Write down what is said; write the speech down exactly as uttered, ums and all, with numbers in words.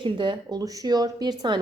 Şekilde oluşuyor. Bir tane.